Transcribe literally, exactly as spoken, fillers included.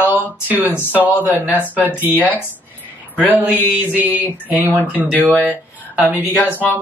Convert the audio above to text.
How to install the Nespa D X. Really easy, anyone can do it. Um, if you guys want